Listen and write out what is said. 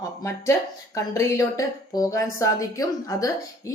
മറ്റ് കൺട്രിയിലോട്ട് പോകാൻ സാധിക്കും. അത് ഈ